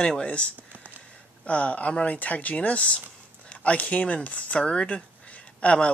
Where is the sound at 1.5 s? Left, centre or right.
Left.